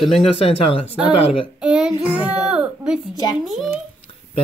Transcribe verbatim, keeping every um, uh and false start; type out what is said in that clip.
Domingo Santana. Snap um, out of it. Andrew Matheny? Jackson.